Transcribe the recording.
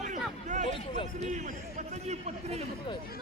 Готовий відправляти? Пацанів підтримай!